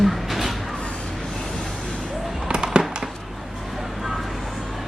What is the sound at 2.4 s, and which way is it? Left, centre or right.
Fireworks, right.